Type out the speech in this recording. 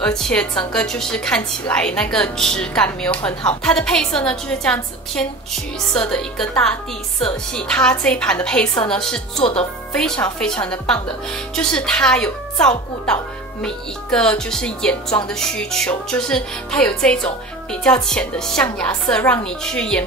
而且整个就是看起来那个质感没有很好。它的配色呢就是这样子偏橘色的一个大地色系。它这一盘的配色呢是做的非常非常的棒的，就是它有照顾到每一个就是眼妆的需求，就是它有这种比较浅的象牙色，让你去眼。